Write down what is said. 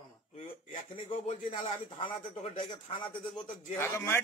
তুই এখনই কেউ বলছি, নাহলে আমি থানাতে তোকে ডেকে থানাতে দেবো তো জেল।